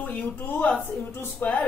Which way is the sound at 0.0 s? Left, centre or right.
Left.